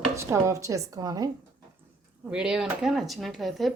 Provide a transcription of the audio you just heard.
Stove off చేసుకోవాలి. Video కనుక నచ్చినట్లయితే.